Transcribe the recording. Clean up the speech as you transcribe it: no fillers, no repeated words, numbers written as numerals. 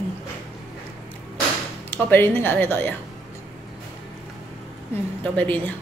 Strawberry ini nggak ketok ya. Strawberry-nya.